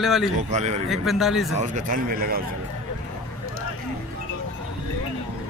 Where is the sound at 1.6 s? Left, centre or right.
Right.